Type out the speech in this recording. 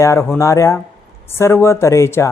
तयार होणाऱ्या सर्व तऱ्हेच्या.